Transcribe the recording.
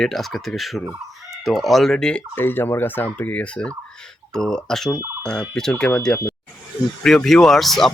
Date আজকে থেকে শুরু। তো অলরেডি এই যে আমার কাছে আম পেকে গেছে। তো আসুন পিছন ক্যামেরা দিয়ে আপনার প্রিয় ভিউয়ার্স।